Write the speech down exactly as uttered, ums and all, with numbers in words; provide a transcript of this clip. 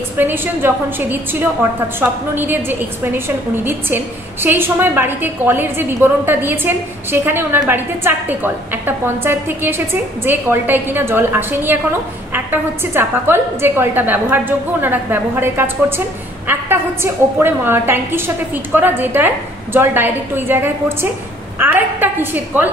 Explanation যখন সে দিচ্ছিল, অর্থাৎ স্বপ্ননীড়ের যে এক্সপ্লেনেশন উনি দিচ্ছেন, সেই সময় বাড়িতে কলের যে বিবরণটা দিয়েছেন, সেখানে ওনার বাড়িতে চারটে কল, একটা পঞ্চায়েত থেকে এসেছে যে কলটায় কিনা জল আসেনি এখনো, একটা হচ্ছে চাপা কল যে কলটা ব্যবহারযোগ্য, ওনারা ব্যবহারের কাজ করছেন, একটা হচ্ছে ওপরে ট্যাঙ্কির সাথে ফিট করা যেটায় জল ডাইরেক্ট ওই জায়গায় পড়ছে, আরেকটা কিসের কল।